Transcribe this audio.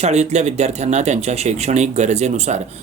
शाळेतल्या विद्यार्थ्यांना त्यांच्या शैक्षणिक गरजेनुसार.